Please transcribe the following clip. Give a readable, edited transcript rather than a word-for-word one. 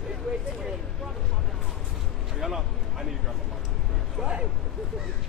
Ariana, I need to grab my mic.